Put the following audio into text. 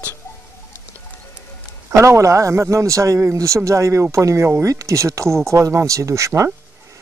Alors voilà, maintenant nous sommes arrivés au point numéro 8 qui se trouve au croisement de ces deux chemins.